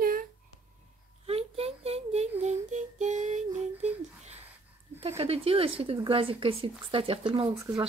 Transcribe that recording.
Так, когда делаешь, этот глазик косит. Кстати, офтальмолог сказал,